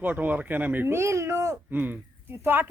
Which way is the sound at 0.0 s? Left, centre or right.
Right.